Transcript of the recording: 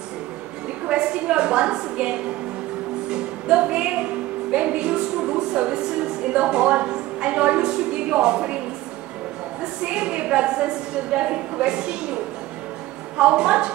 Requesting you all once again, the way when we used to do services in the halls and you all used to give your offerings, the same way, brothers and sisters, we are requesting you, how much.